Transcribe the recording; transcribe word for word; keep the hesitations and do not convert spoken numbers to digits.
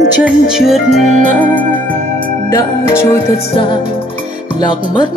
Chân trượt ngã đã trôi thật dài, lạc mất.